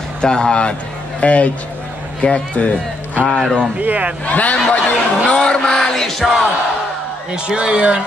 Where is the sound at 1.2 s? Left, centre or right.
Left.